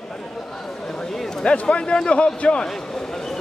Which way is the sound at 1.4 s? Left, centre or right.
Left.